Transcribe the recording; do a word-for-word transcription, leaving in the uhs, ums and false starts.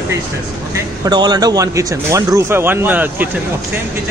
Taste test, okay? But all under one kitchen, one roof, one, uh, kitchen. Same kitchen.